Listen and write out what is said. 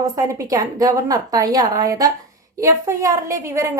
അവസാനിപ്പിക്കാൻ ഗവർണർ തയ്യാറായത്. എഫ്ഐആറിലെ വിവരങ്ങൾ.